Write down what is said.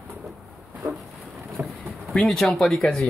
Quindi c'è un po' di casino.